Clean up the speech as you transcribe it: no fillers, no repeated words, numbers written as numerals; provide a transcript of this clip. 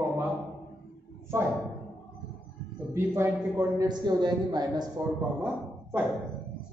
5। तो B point के coordinates क्या हो जाएंगे? -4, 5।